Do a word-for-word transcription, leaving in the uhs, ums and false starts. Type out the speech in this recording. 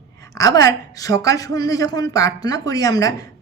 আবার সকাল সন্ধ্যে যখন প্রার্থনা করি আমরা।